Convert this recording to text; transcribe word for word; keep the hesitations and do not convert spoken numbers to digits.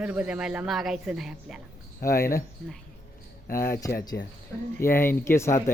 नर्मदा मायला मागायचं नाही आपल्याला. हाँ, है ना? नाही. अच्छा अच्छा ये है, इनके साथ.